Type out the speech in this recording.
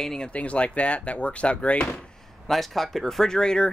And things like that. That works out great. Nice cockpit refrigerator.